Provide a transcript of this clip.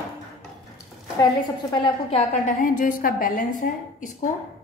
सबसे पहले आपको क्या करना है, जो इसका बैलेंस है इसको